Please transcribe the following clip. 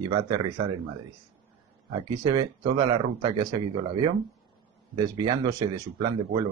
Y va a aterrizar en Madrid. Aquí se ve toda la ruta que ha seguido el avión, desviándose de su plan de vuelo.